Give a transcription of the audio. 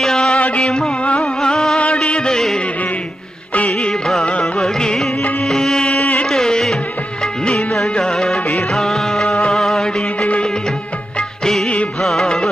ಆಗಿ ಮಾಡಿದೆ ಈ ಭಾವಗೀತೆ, ನಿನಗಾಗಿ ಹಾಡಿದೆ ಈ ಭಾವ.